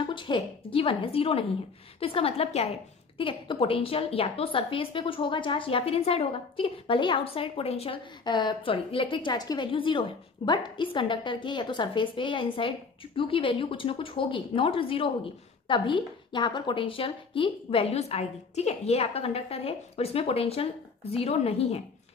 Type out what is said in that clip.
कुछ है, गिवन है, जीरो नहीं है। तो इसका मतलब क्या है, ठीक है, तो पोटेंशियल या तो सरफेस पे कुछ होगा चार्ज या फिर इनसाइड होगा, ठीक है। भले ही outside potential sorry electric charge की वैल्यू जीरो है, बट इस कंडक्टर के या तो सरफेस पे या इनसाइड क्यू की वैल्यू कुछ ना कुछ होगी, not zero होगी, तभी यहाँ पर पोटेंशियल की वैल्यूज आएगी, ठीक है। ये आपका कंडक्टर है और इसमें पोटेंशियल जीरो नहीं है।